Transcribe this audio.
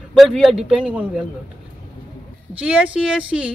But we are depending on well water. GSEAC.